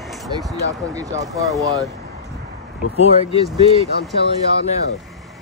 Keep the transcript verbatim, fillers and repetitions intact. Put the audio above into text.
Make sure y'all come get y'all car washed. Before it gets big, I'm telling y'all now.